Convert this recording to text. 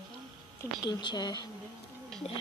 Thinking chair.